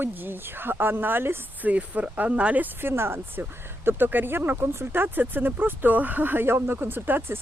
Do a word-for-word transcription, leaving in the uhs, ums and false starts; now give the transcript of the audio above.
Подій, аналіз цифр, аналіз фінансів. Тобто кар'єрна консультація — це не просто я вам на консультації.